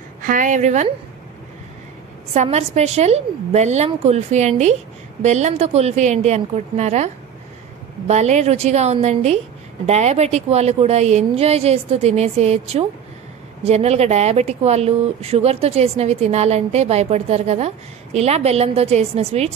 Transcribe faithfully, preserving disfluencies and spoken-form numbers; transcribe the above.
Hi everyone, summer special బెల్లం కుల్ఫీ అండి. బెల్లంతో కుల్ఫీ ఏంటి అనుకుంటున్నారా? భలే రుచిగా ఉందండి. డయాబెటిక్ వాళ్ళు కూడా ఎంజాయ్ చేస్తూ తినేసేయచ్చు. జనరల్గా డయాబెటిక్ వాళ్ళు షుగర్తో చేసినవి తినాలంటే భయపడతారు కదా, ఇలా బెల్లంతో చేసిన స్వీట్స్.